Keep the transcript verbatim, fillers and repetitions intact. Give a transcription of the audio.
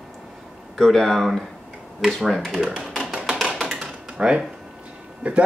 Go down this ramp here, right? If that